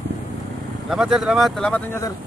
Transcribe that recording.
Salamat, sir, salamat. Salamat ninyo, sir.